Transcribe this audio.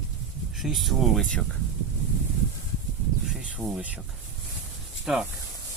Шість вуличок. Шість вуличок. Так.